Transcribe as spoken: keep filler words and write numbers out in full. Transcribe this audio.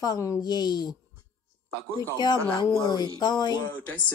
Phần gì? Và cuối cùng Tôi cho mọi người coi.